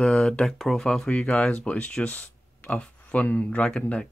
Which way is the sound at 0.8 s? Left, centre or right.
Centre.